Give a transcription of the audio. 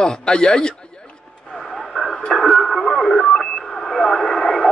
Aïe aïe.